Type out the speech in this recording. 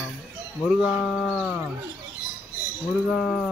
Muruga Muruga.